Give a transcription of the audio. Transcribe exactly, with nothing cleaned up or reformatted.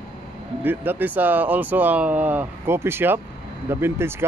That is uh, also a coffee shop, the Vintage.